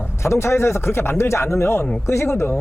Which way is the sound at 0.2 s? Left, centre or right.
Left.